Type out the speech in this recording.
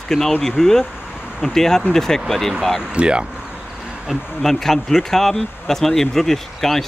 Genau die Höhe und der hat einen Defekt bei dem Wagen. Ja. Und man kann Glück haben, dass man eben wirklich gar nicht